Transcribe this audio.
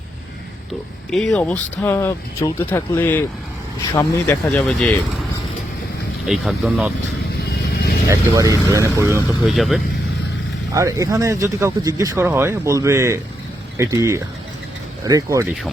তো এই অবস্থা চলতে থাকলে সামনেই দেখা যাবে যে এই খাকদোন নদ একেবারেই ড্রেনে পরিণত হয়ে যাবে। আর এখানে যদি কাউকে জিজ্ঞেস করা হয়, বলবে এটি রেকর্ডই।